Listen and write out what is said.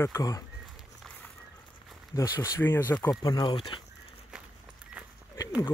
Rekao da su svinje zakopane ovde.